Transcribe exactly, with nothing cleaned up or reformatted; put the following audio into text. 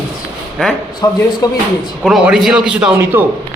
হ্যাঁ, সব xerox copy দিয়েছি। কোনো অরিজিনাল কিছু দাওনি তো?